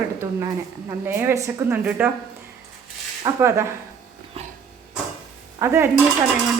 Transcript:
എടുത്തുണ്ണാൻ നല്ല വിശക്കുന്നുണ്ട് കേട്ടോ. അപ്പോൾ അത് അരിഞ്ഞ സമയം കൊണ്ട്.